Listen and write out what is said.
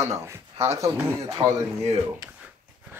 No. How come Junior taller than you?